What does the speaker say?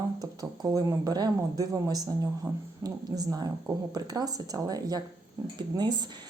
Тобто, коли ми беремо, дивимося на нього, ну, не знаю, кого прикрасить, але як під низ.